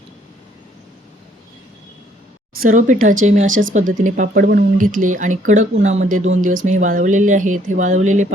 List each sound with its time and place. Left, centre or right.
2.6 s speech: right